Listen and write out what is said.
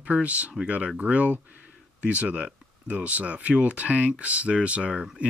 We got our grill. These are those fuel tanks. There's our